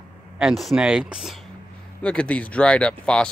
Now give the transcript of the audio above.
And snakes. Look at these dried up fossil.